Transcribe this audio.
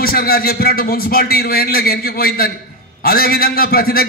భూషణ్ గారు చెప్పినట్టు మున్సిపాలిటీ 20 ఏళ్ళకి వెనక్కిపోయిందని, అదేవిధంగా ప్రతి దగ్గర.